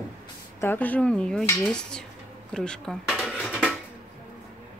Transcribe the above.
Также у нее есть крышка.